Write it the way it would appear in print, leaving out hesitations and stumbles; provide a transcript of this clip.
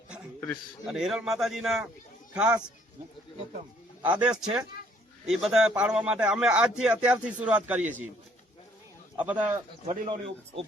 અને હિરલ માતાજીના ખાસ આદેશ છે, એ બધા પાળવા માટે અમે આજથી અત્યારથી શરૂઆત કરીએ છીએ. આ બધા વડીલોની.